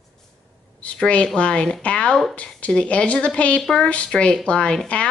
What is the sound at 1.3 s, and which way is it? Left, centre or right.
A woman's voice, left.